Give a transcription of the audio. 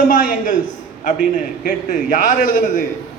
Engels அப்படின்னு கேட்டு யார் எழுதுனது?